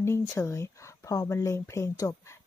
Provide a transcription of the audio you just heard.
นิ่งเฉย พอบรรเลงเพลงจบ